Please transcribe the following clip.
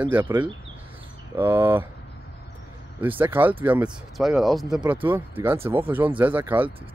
Ende April. Es ist sehr kalt, wir haben jetzt 2 Grad Außentemperatur, die ganze Woche schon sehr, sehr kalt. Ich